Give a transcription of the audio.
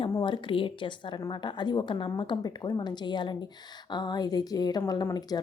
అమ్మవారు క్రియేట్ చేస్తారనమాట. అది ఒక నమ్మకం పెట్టుకొని మనం చేయాలండి. ఇది చేయడం వల్ల మనకి.